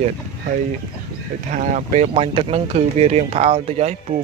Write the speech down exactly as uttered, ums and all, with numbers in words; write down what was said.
ហើយដូចថាពេលបាញ់ទឹកហ្នឹងគឺវារៀងផ្អើលតិចហើយព្រោះ។